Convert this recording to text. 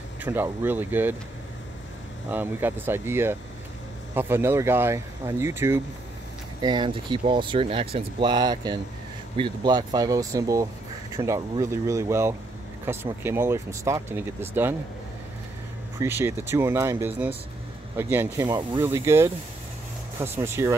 Turned out really good. We got this idea off another guy on YouTube, and to keep all certain accents black, and we did the black 5.0 symbol. Turned out really, really well. Customer came all the way from Stockton to get this done. Appreciate the 209 business. Again, came out really good. Customers here.